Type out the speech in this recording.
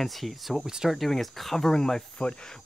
Heat. So what we start doing is covering my foot.